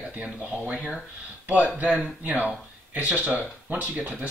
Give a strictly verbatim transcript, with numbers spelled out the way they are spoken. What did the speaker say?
At the end of the hallway here. But then, you know, it's just a, once you get to this